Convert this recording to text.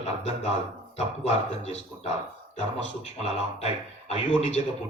అర్థం కాదు, తప్పుగా అర్థం చేసుకుంటారు. ధర్మ సూక్ష్మాలు అలా ఉంటాయి. అయోనిజగా.